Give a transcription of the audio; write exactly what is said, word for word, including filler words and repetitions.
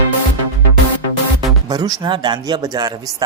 ભરૂચના દાંડિયા બજાર વિસ્તાર.